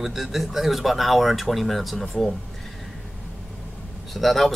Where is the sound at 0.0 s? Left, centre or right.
Centre.